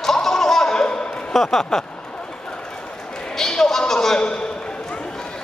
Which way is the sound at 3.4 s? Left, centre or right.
Centre.